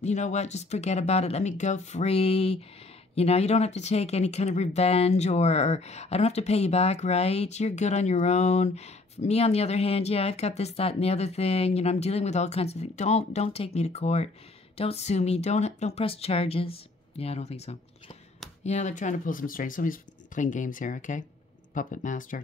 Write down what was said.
You know what? Just forget about it. Let me go free. You know, you don't have to take any kind of revenge or I don't have to pay you back, right? You're good on your own. Me, on the other hand, yeah, I've got this, that, and the other thing. You know, I'm dealing with all kinds of things. Don't take me to court. Don't sue me. Don't press charges. Yeah, I don't think so. Yeah, they're trying to pull some strings. Somebody's playing games here, okay? Puppet master.